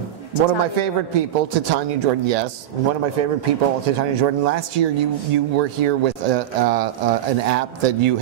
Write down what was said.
One of my favorite people, Titania Jordan, yes. One of my favorite people, Titania Jordan. Last year you were here with an app that you